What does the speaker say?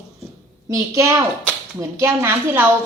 มีแก้วเหมือนแก้วน้ำที่เรา